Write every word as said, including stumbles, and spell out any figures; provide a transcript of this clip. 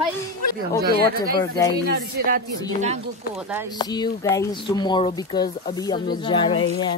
Okay, whatever, guys. See you guys tomorrow because अभी हम लोग जा रहे हैं।